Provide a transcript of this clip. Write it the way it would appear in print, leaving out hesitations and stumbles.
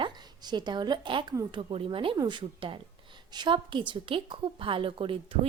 সেটা হলো এক মুঠো পরিমাণে মুসুর ডাল। সব কিছুকে খুব ভালো করে ধুয়ে।